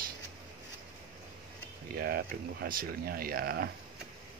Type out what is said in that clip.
Ya, tunggu hasilnya ya.